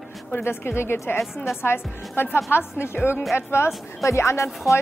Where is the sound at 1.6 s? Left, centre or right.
Left.